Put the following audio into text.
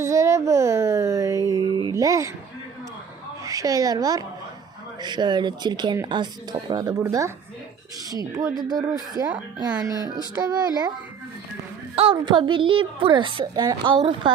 Üzere böyle şeyler var. Şöyle Türkiye'nin az toprağı da burada. Burada da Rusya. Yani işte böyle. Avrupa Birliği burası. Yani Avrupa.